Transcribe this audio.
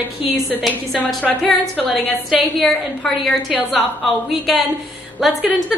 Keys. So thank you so much to my parents for letting us stay here and party our tails off all weekend. Let's get into the